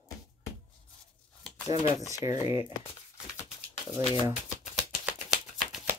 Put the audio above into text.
Tell me about the Chariot. Leo.